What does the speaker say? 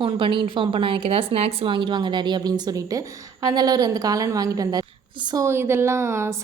Phone பண்ணி inform பண்ணான், எனக்கு ஏதாவது ஸ்நாக்ஸ் வாங்கிட்டு வாங்க டாடி அப்படின்னு சொல்லிட்டு. அதனால அவர் அந்த காளான் வாங்கிட்டு வந்தார். ஸோ இதெல்லாம்.